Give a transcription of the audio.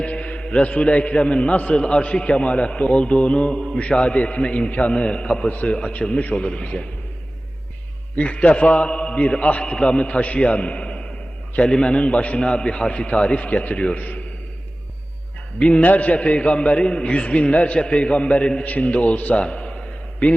Resul-i Ekrem'in nasıl arş-ı kemalatta olduğunu müşahede etme imkanı, kapısı açılmış olur bize. İlk defa bir ahdlamı taşıyan kelimenin başına bir harfi tarif getiriyor. Binlerce peygamberin, yüz binlerce peygamberin içinde olsa,